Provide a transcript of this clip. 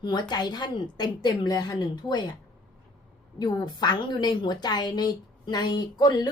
หัวใจท่านเต็มๆเลยค่ะหนึ่งถ้วยอ่ะ อยู่ฝังอยู่ในหัวใจในก้นลึก